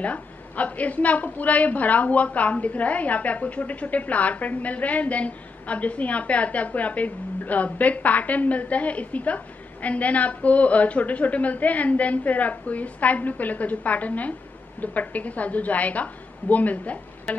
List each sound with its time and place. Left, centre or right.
0.0 s a woman's voice: left